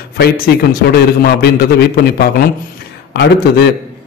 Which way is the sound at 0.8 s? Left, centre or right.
Left.